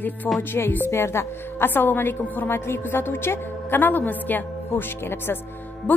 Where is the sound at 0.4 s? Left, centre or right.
Left.